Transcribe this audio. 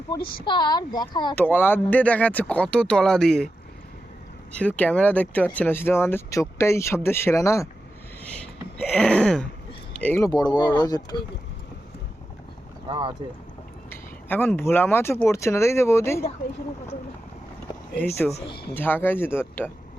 পরিষ্কার দেখা যাচ্ছে। তলা দিয়ে দেখাচ্ছে, কত তলা দিয়ে। শুধু ক্যামেরা দেখতে পাচ্ছে না, শুধু আমাদের চোখটাই সবচেয়ে সেরা না। এগুলো বড় বড় রয়েছে। এই যে। আছে। এখন ভোলা মাছও পড়ছে না, দেখছে বৌদি? এই দেখো, এইখানে কতগুলো। এই তো ঝাঁকাইছে তো একটা।